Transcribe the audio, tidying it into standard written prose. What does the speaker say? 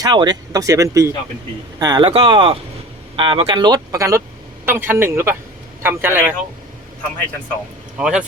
ช่าดิต้องเสียเป็นปี เช่าเป็นปี แล้วก็ประกันรถต้องชั้นหนึ่งหรือเปล่าทำชั้นอะไรไหม เขาทำให้ชั้นสอง อ๋อชั้น